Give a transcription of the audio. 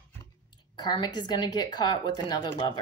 Karmic is going to get caught with another lover.